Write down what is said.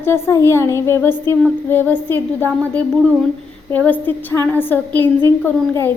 साहाय्याने व्यवस्थित व्यवस्थित दुधामध्ये बुडवून व्यवस्थित छान असं क्लिन्झिंग करून घ्यायचं.